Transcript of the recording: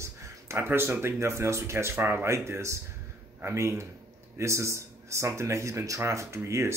I personally don't think nothing else would catch fire like this. I mean, this is something that he's been trying for 3 years.